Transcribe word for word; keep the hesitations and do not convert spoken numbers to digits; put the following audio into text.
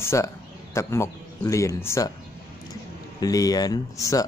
色ទឹកមុខ 脸色脸色。